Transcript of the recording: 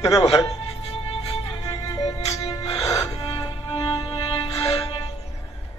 मेरा भाई।